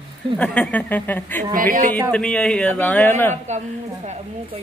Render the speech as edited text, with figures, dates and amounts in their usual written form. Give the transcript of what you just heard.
मिट्टी इतनी आई है, आया ना। आपका मुंह।